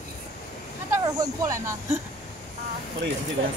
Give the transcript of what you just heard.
他待会儿会过来吗？可能也是这个。